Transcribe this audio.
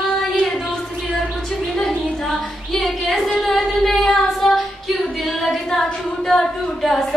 ये दोस्त और कुछ भी नहीं था, ये कैसे दर्द में आसा, क्यों दिल लगता टूटा टूटा सा।